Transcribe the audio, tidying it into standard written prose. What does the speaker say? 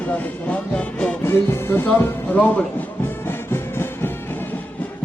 સલામી આપતો શ્રી ચચલ રોબડે.